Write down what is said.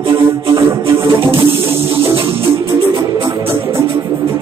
(no speech)